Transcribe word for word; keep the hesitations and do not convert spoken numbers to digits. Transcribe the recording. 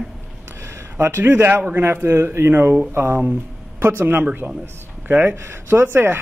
Uh, to do that, we're gonna have to, you know, um, put some numbers on this, okay? So let's say a